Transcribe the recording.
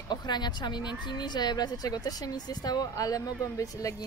Ochraniaczami miękkimi, że w razie czego też się nic nie stało, ale mogą być leginsy.